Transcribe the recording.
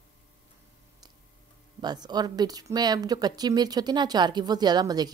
बस। और मिर्च में अब जो कच्ची मिर्च होती है ना अचार की, वो ज़्यादा मज़े की।